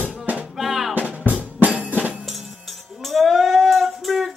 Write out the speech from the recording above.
About. Let me.